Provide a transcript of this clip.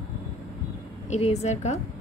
Eraser का।